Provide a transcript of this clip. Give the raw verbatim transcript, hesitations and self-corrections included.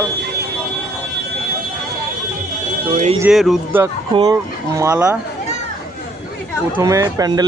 তো এই যে রুদ্রাক্ষর মালা প্রথমে প্যান্ডেল।